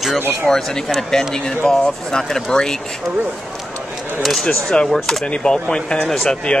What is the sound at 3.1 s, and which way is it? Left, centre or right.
Speech, right.